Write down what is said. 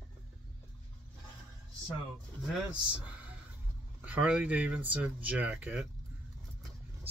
So this Harley Davidson jacket.